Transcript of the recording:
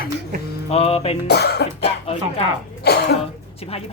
เออเป็น19เออ29เออ15